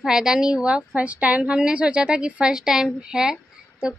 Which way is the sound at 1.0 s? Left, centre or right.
Centre.